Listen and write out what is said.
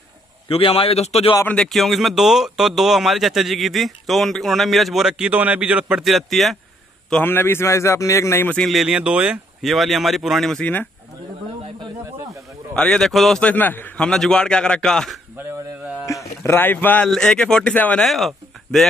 क्योंकि हमारे दोस्तों जो आपने देखी होंगी इसमें दो हमारे चाचा जी की थी, तो उन्होंने मिर्च बो रखी, तो उन्हें भी जरूरत पड़ती रहती है। तो हमने भी इसमें से अपनी एक नई मशीन ले ली है, दो है। ये वाली हमारी पुरानी मशीन है। और ये देखो दोस्तों इसमें हमने जुगाड़ क्या कर रखा, राइफल AK-47 है वो। देख।